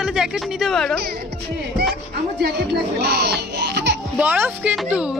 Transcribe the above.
তাহলে জ্যাকেট নিতে পারো। আমার জ্যাকেট লাগবে না। বরফ কিন্তু।